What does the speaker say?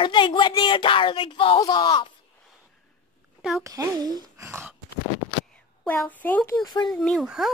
Thing when the entire thing falls off. Okay. Well, thank you for the new home.